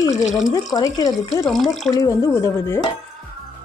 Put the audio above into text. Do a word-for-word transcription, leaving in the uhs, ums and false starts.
இது வந்து குறைக்கிறதுக்கு ரொம்ப புளி வந்து உதவுது.